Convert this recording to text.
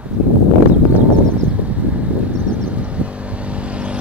(no speech)